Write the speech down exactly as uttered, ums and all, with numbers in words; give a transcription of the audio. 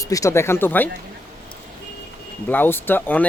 পিসটা দেখান তো ভাই, ব্লাউজটা অনেক।